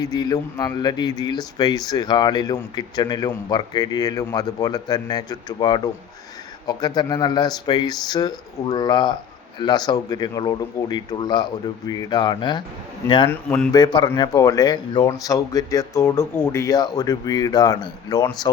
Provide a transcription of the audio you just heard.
രീതിയിലും നല്ല രീതിയിൽ സ്പേസ് ഹാളിലും കിച്ചണിലും വർക്ക് ഏരിയയിലും അതുപോലെ തന്നെ ചുറ്റുപാടും ഒക്കെ തന്നെ നല്ല സ്പേസ് ഉള്ള എല്ലാ സൗകര്യങ്ങളോടും കൂടിയിട്ടുള്ള ഒരു വീടാണ്. ഞാൻ മുൻപേ പറഞ്ഞ പോലെ ലോൺ സൗകര്യത്തോടു കൂടിയ ഒരു വീടാണ്. ലോൺ.